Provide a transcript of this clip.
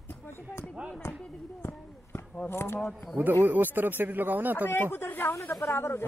45 degree 90 degree हो रहा है। उधर उस तरफ से भी लगाओ ना तब तो। उधर जाओ ना तो बराबर हो जाए।